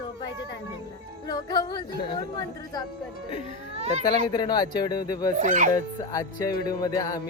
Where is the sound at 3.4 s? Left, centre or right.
Right.